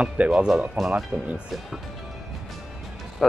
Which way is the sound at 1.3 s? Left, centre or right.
Right.